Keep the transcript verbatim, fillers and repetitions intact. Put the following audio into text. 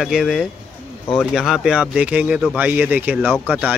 लगे हुए हैं। और यहाँ पे आप देखेंगे तो भाई ये देखिए लॉक का ताला।